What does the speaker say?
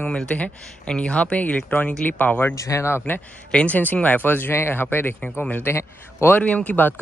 को मिलते हैं। एंड यहाँ पे इलेक्ट्रॉनिकली पावर्ड जो है ना अपने rain sensing wipers जो है यहाँ पे देखने को मिलते हैं। ORVM की बात।